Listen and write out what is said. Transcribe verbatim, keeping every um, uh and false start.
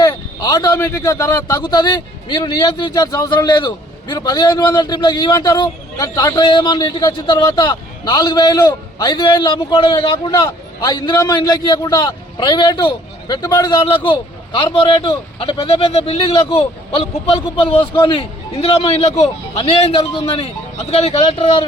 ఆటోమేటిక్గా ధర తగ్గుతుంది. మీరు నియంత్రించాల్సిన అవసరం లేదు. మీరు పదిహేను వందల ట్రిప్లకు ఇవ్వంటారు, కానీ ట్రాక్టర్ యజమానులు ఇంటికి వచ్చిన తర్వాత నాలుగు వేలు ఐదు వేలు అమ్ముకోవడమే కాకుండా ఆ ఇందిరమ్మ ఇండ్లకి ఇవ్వకుండా ప్రైవేటు పెట్టుబడిదారులకు, కార్పొరేటు అంటే పెద్ద పెద్ద బిల్డింగ్లకు వాళ్ళు కుప్పలు కుప్పలు పోసుకొని ఇందిరమ్మ ఇండ్లకు అన్యాయం జరుగుతుందని, అందుకని కలెక్టర్ గారు.